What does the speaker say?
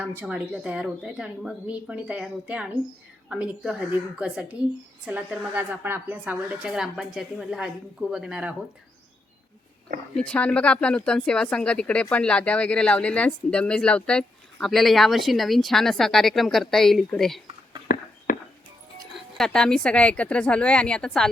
आमच्या वाडीतल्या तयार होत आहेत आणि मग मी पण तयार होते आणि आम्ही निघतो हळदी कुंकासाठी. चला तर मग आज आपण आपल्या सावर्ड्याच्या ग्रामपंचायतीमधला हळदी कुंकू बघणार आहोत. आणि छान बघा, आपला नूतन सेवा संघ तिकडे पण लाद्या वगैरे लावलेल्या आहेत, डमेज लावतायत. आपल्याला यावर्षी नवीन छान असा कार्यक्रम करता येईल इकडे. आता आम्ही सगळ्या एकत्र झालो आहे आणि आता चालू.